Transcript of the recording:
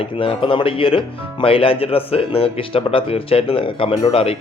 കാണിക്കുന്നതാണ്. അപ്പോൾ നമ്മുടെ ഈ ഒരു മൈലാഞ്ചി ഡ്രസ്സ് നിങ്ങൾക്ക് ഇഷ്ടപ്പെട്ടാൽ തീർച്ചയായിട്ടും കമൻറ്റിലൂടെ അറിയിക്കണം.